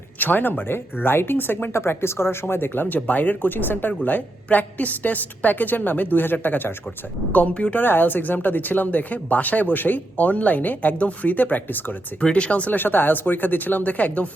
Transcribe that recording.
6 নম্বরে writing সেগমেন্টটা practice করার সময় দেখলাম যে বাইরের কোচিং সেন্টারগুলায় প্র্যাকটিস টেস্ট প্যাকেজের নামে 2000 টাকা চার্জ করছে। কম্পিউটারে আইএলটিএস এক্সামটা দিচ্ছিলাম দেখে বাসায় বসেই অনলাইনে একদম ফ্রিতে প্র্যাকটিস করেছি। ব্রিটিশ কাউন্সিলের সাথে আইএলটিএস পরীক্ষা দিচ্ছিলাম দেখে একদম।